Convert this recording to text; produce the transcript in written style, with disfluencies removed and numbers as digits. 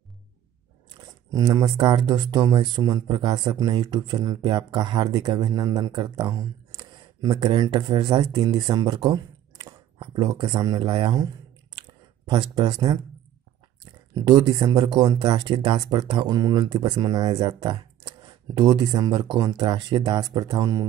नमस्कार दोस्तों, मैं सुमन प्रकाश अपने यूट्यूब चैनल पे आपका हार्दिक अभिनंदन करता हूं। मैं करंट अफेयर्स आज 3 दिसंबर को आप लोगों के सामने लाया हूं। फर्स्ट प्रश्न है, 2 दिसंबर को अंतर्राष्ट्रीय दास प्रथा उन्मूलन दिवस मनाया जाता है। 2 दिसंबर को अंतर्राष्ट्रीय दास प्रथा उन्मूलन।